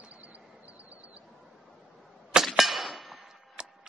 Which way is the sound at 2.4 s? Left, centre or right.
Centre.